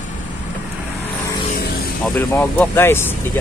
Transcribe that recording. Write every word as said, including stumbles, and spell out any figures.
Mobil mogok guys di